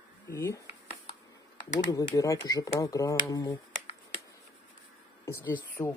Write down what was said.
И буду выбирать уже программу. Здесь все.